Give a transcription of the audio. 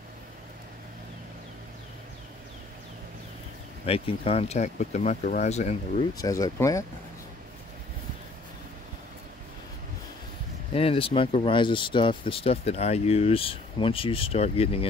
Making contact with the mycorrhiza and the roots as I plant. And this mycorrhiza stuff, the stuff that I use, once you start getting